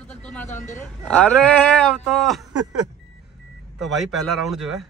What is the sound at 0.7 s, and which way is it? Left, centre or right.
A man's voice, centre.